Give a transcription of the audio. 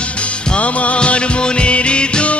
আমার মনের।